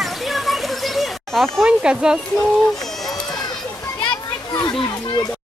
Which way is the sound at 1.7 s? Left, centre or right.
Centre.